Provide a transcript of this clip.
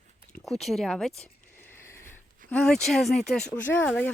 Кучерявець. Величезний теж уже, але я